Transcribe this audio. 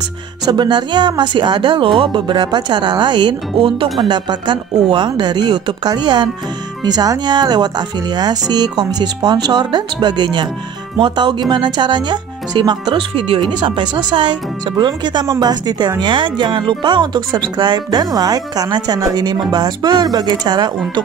Sebenarnya masih ada loh beberapa cara lain untuk mendapatkan uang dari YouTube kalian. Misalnya lewat afiliasi, komisi sponsor, dan sebagainya. Mau tahu gimana caranya? Simak terus video ini sampai selesai. Sebelum kita membahas detailnya, jangan lupa untuk subscribe dan like karena channel ini membahas berbagai cara untuk